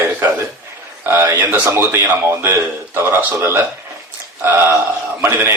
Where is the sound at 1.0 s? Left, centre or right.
Right.